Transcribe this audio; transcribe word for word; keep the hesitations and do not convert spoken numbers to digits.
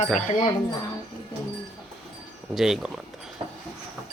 జై గోమాత.